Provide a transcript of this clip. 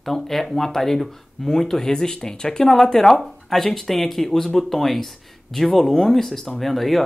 Então é um aparelho muito resistente. Aqui na lateral a gente tem aqui os botões de volume, vocês estão vendo aí, ó,